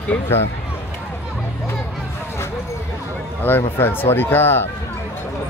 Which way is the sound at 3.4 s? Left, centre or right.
Left.